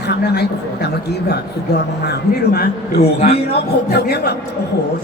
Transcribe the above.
ครั้งได้ไหมโอ้โหแต่เมื่อกี้แบบสุดยอดมากๆพี่ได้ดูไหม ดูครับ ดีเนาะผมยังแบบโอ้โห